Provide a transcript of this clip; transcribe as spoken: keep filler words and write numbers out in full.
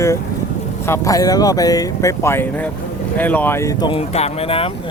ขับไปแล้วก็ไปไปปล่อยนะครับให้ลอยตรงกลางแม่น้ำ